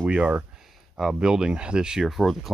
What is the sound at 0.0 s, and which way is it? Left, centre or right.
Speech, right.